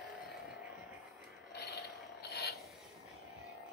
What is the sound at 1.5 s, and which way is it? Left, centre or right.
Mechanisms, left.